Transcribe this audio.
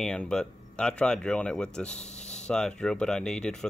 But I tried drilling it with this size drill bit I needed for